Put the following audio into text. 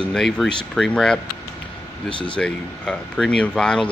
The Knavery Supreme Wrap. This is a premium vinyl.